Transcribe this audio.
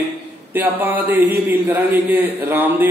تے آپاں تے ایہی اپیل کراں گے کہ رام دیو۔